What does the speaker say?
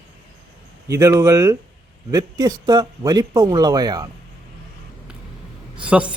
ഇതളുകൾ വ്യത്യസ്ത വലിപ്പമുള്ളവയാണ്.